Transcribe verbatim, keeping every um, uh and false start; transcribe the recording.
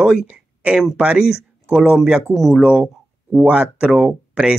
Hoy en París, Colombia acumuló cuatro presas.